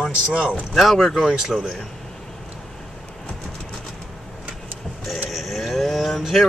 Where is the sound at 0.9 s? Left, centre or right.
Centre.